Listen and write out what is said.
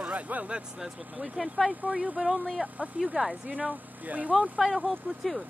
Right. Well, that's what we can fight for you, but only a few guys, you know? Yeah. We won't fight a whole platoon.